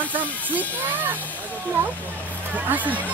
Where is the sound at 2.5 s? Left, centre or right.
Right.